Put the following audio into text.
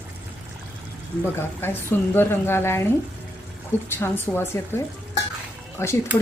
बघा काय सुंदर रंग आला आणि खूप छान सुवास येतोय. अशी थोडी.